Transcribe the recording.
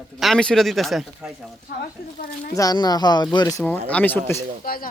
আমি ছুড়ে দিতেছে। যা না, হ্যাঁ বই রয়েছে মামা, আমি ছুটতেছি।